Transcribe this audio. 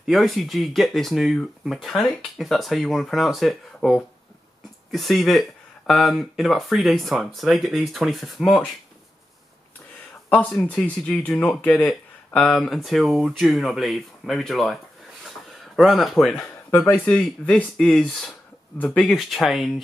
The OCG get this new mechanic, if that's how you want to pronounce it, or conceive it, in about 3 days' time. So they get these 25th of March. Us in TCG do not get it until June, I believe, maybe July, around that point. But basically, this is the biggest change.